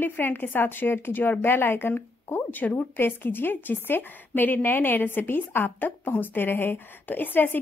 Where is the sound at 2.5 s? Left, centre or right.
Left.